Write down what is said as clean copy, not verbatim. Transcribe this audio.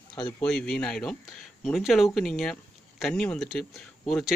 அது போய் வீணாயிடும். முடிஞ்ச அளவுக்கு நீங்கள் தண்ணி வந்துட்டு ஒரு